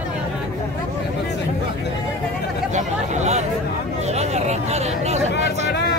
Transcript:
Le van a arrancar el brazo.